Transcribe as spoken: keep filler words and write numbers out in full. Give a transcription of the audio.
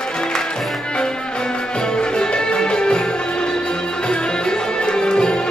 (no speech)